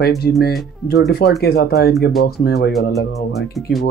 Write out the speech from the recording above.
5G में जो default case आता है इनके बॉक्स में वही वाला लगा हुआ है, क्योंकि वो